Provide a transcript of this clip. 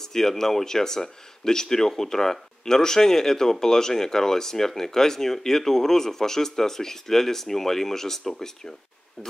21 часа до 4 утра. Нарушение этого положения каралось смертной казнью, и эту угрозу фашисты осуществляли с неумолимой жестокостью.